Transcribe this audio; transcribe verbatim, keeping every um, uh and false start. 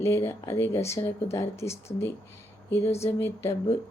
లేదా అది ఘర్షణకు దారితీస్తుంది. ఈరోజు మీరు డబ్బు.